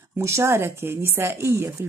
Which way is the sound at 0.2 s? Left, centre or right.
Right.